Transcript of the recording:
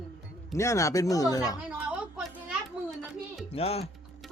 เนี่ยนะเป็นหมื่นเลยเหรอ หลังน้อยๆโอ้ยกดจะรับหมื่นนะพี่ นะ